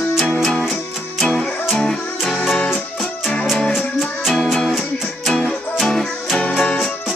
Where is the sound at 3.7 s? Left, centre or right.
Centre.